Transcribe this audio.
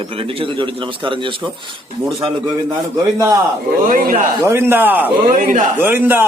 ఇప్పుడు రెండు చేతులు జోడించి నమస్కారం చేసుకో. 3 సార్లు గోవిందాను. గోవిందా గోవిందా గోవిందా గోవిందా. గోవిందా.